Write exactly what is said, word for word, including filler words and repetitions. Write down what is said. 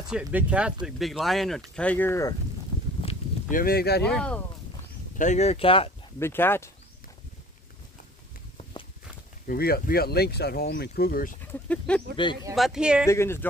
That's it. Big cat, big, big lion or tiger or do you have anything like that here? Whoa. Tiger, cat, big cat. We got we got lynx at home and cougars. Big, But here, big in this dog.